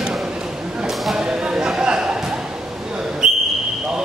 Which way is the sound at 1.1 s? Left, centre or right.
Centre.